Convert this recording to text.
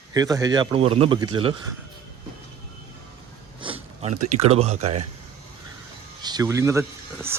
हेच आहे जे आपण वरनं बघितलेलं. आणि ते इकडं बघा काय आहे. शिवलिंगाचा.